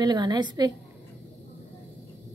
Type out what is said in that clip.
लगाना है इस पर।